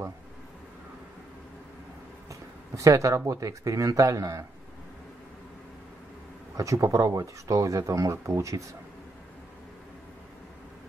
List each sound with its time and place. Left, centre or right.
2.2 s a sound: right
3.3 s speech: right
6.5 s speech: right